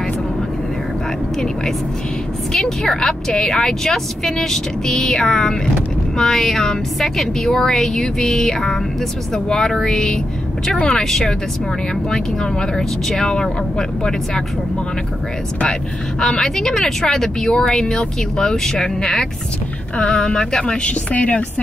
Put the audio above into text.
Along in there, but anyways, skincare update. I just finished the my second Biore UV. This was the watery, whichever one I showed this morning. I'm blanking on whether it's gel or what its actual moniker is, but I think I'm going to try the Biore Milky Lotion next. I've got my Shiseido